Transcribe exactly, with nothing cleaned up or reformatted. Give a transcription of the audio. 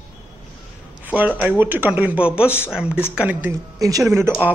For I O T controlling purpose, I am disconnecting. Initially we need to off.